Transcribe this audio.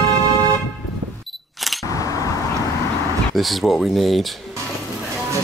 This is what we need.